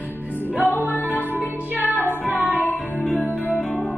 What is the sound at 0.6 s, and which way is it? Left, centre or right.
Music, left.